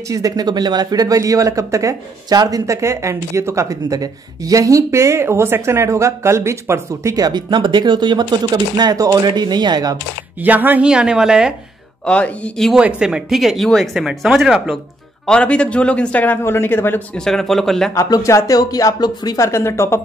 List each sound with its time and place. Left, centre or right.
0.1 s speech: right
7.2 s speech: right
9.2 s speech: right
10.4 s a woman's voice: right
10.9 s a woman's voice: centre
12.0 s a man's voice: centre
12.7 s speech: centre
15.2 s a man's voice: centre
16.4 s speech: left
17.1 s speech: centre
18.1 s speech: left